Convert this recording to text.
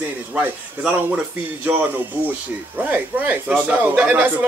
Saying is right, because I don't want to feed y'all no bullshit. Right. So and that's what